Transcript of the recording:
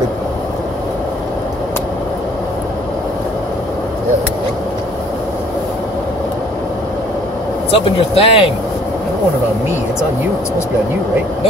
Yeah, there you go. It's up in your thing. I don't want it on me. It's on you. It's supposed to be on you, right? No.